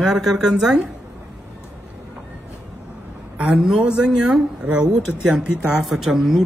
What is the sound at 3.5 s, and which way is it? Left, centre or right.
Speech, centre.